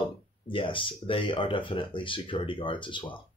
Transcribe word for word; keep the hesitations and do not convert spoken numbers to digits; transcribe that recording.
Yes, they are definitely security guards as well.